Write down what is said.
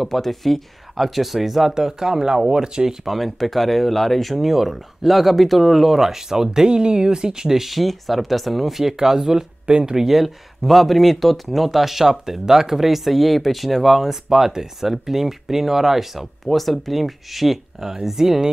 Poate fi accesorizată cam la orice echipament pe care îl are juniorul. La capitolul oraș sau daily usage, deși s-ar putea să nu fie cazul pentru el, va primi tot nota 7. Dacă vrei să iei pe cineva în spate, să-l plimbi prin oraș sau poți să-l plimbi și zilnic.